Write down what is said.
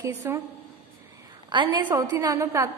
લખીશું અને સૌથી નાનો પ્રાપ્ત.